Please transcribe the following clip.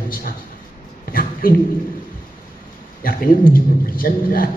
Yakin, yakin itu 70% sudah.